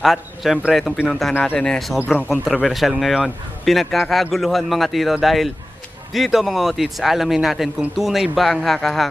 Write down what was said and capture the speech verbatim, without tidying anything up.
At syempre itong pinuntahan natin eh sobrang controversial ngayon. Pinagkakaguluhan mga tito dahil dito mga otits, alamin natin kung tunay ba ang haka-haka.